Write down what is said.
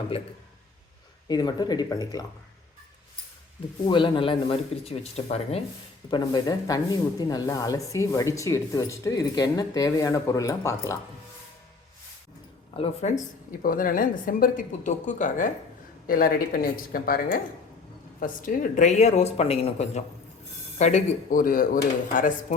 நம்மளுக்கு இது மட்டும் ரெடி பண்ணிக்கலாம். இந்த பூவெல்லாம் நல்லா இந்த மாதிரி பிரித்து வச்சுட்டு பாருங்கள். இப்போ நம்ம இதை தண்ணி ஊற்றி நல்லா அலசி வடித்து எடுத்து வச்சுட்டு இதுக்கு என்ன தேவையான பொருள்லாம் பார்க்கலாம். ஹலோ ஃப்ரெண்ட்ஸ், இப்போ வந்து நான் இந்த செம்பருத்தி பூ தொக்குக்காக எல்லாம் ரெடி பண்ணி வச்சுருக்கேன் பாருங்கள். ஃபஸ்ட்டு ட்ரையாக ரோஸ்ட் பண்ணிக்கணும். கொஞ்சம் கடுகு ஒரு அரை ஸ்பூன்.